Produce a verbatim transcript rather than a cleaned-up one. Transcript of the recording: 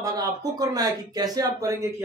भाग आपको करना है कि कैसे आप करेंगे कि।